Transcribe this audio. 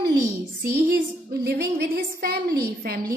See, he is living with his family. Family.